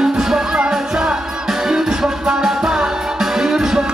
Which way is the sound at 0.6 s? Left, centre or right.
Right.